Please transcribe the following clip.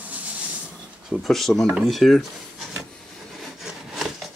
So we'll push some underneath here.